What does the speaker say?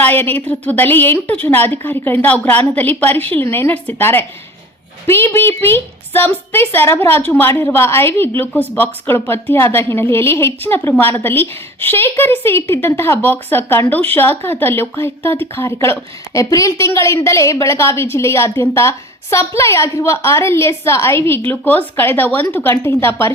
ರಾಯ ನೇತೃತ್ವದಲ್ಲಿ ಎಂಟು ಜನ ಅಧಿಕಾರಿಗಳಿಂದ ಉಗ್ರಾಣದಲ್ಲಿ ಪರಿಶೀಲನೆ ನಡೆಸಿದ್ದಾರೆ. ಪಿಬಿಪಿ ಸಂಸ್ಥೆ ಸರಬರಾಜು ಮಾಡಿರುವ ಐವಿ ಗ್ಲೂಕೋಸ್ ಬಾಕ್ಸ್ಗಳು ಪತ್ತೆಯಾದ ಹಿನ್ನೆಲೆಯಲ್ಲಿ ಹೆಚ್ಚಿನ ಪ್ರಮಾಣದಲ್ಲಿ ಶೇಖರಿಸಿ ಇಟ್ಟಿದ್ದಂತಹ ಬಾಕ್ಸ್ ಕಂಡು ಶಾಕ್ ಆದ ಲೋಕಾಯುಕ್ತ ಅಧಿಕಾರಿಗಳು. ಏಪ್ರಿಲ್ ತಿಂಗಳಿಂದಲೇ ಬೆಳಗಾವಿ ಜಿಲ್ಲೆಯಾದ್ಯಂತ ಸಪ್ಲೈ ಆಗಿರುವ ಆರ್ಎಲ್ಎಸ್ ಐವಿ ಗ್ಲೂಕೋಸ್ ಕಳೆದ ಒಂದು ಗಂಟೆಯಿಂದ.